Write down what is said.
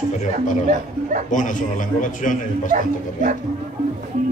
Superiore parallelo. Buone sono le angolazioni, abbastanza corrette.